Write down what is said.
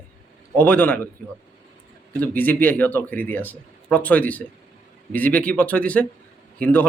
অবৈধ নাগৰিক সিহঁত। কিন্তু বিজেপিয়ে সিহঁতক হেৰি দি আছে, প্ৰশ্ৰয় দিছে। বিজেপিয়ে কি প্ৰশ্ৰয় দিছে? হিন্দু।